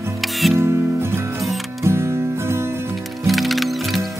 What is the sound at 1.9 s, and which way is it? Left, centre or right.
Music, right.